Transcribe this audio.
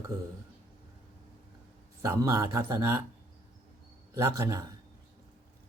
คือ สัมมาทัศนะ ลักษณะ